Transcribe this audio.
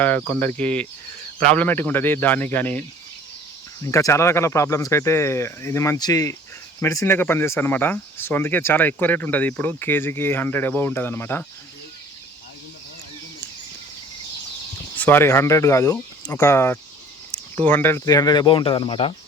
కొందరికి ప్రాబ్లమేటిక్ ఉంటుంది దానికి కానీ, ఇంకా చాలా రకాల ప్రాబ్లమ్స్కి అయితే ఇది మంచి మెడిసిన్ లెక్క పనిచేస్తుంది అనమాట. సో అందుకే చాలా ఎక్కువ రేట్ ఉంటుంది. ఇప్పుడు కేజీకి 100 అబోవ్ ఉంటుంది అనమాట. సారీ, 100 కాదు, ఒక 200 300 అబోవ్ ఉంటుంది అనమాట.